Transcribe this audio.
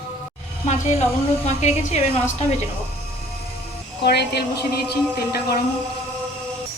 মাছে লবণ হলুদ মাখিয়ে রেখেছি, এবার মাছটা ভেজে নেবো। কড়াই তেল বসিয়ে দিয়েছি, তেলটা গরম হোক।